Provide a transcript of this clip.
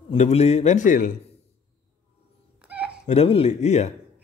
Udah beli pensil? Udah beli? Iya.